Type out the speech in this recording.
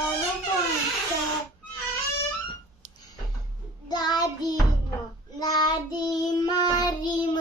Dadino, Dadi, Mari.